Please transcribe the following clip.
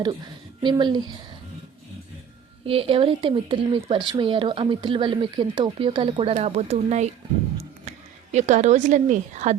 మిమ్మల్ని ఎవరైతే మిత్రులు మీకు పరిచయం అయ్యారో ఆ మిత్రుల వల్ల మీకు ఎంతో ఉపయోగాలు కూడా రాబోతూ ఉన్నాయి. ఈ యొక్క రోజులన్నీ.